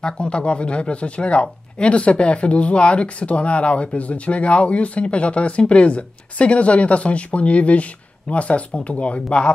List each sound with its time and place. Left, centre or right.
0.0 s speech: left